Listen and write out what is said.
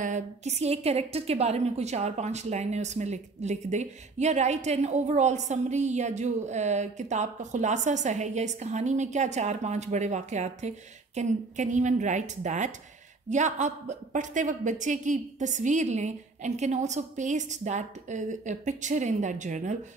किसी एक कैरेक्टर के बारे में कोई चार पांच लाइनें उसमें लिख दे, या right N overall summary, या जो किताब का खुलासा सा है, या इस कहानी में क्या चार पांच बड़े वाक़यात थे, can even write that. या आप पढ़ते वक्त बच्चे की तस्वीर लें and can also paste that picture in that journal.